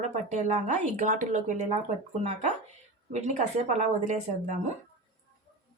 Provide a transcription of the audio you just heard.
పట్టేలాగా ఈ ఘాటుల్లోకి వెళ్ళేలాగా పట్టుకున్నాక వీటిని కాసేపు అలా వదిలేసేద్దాము.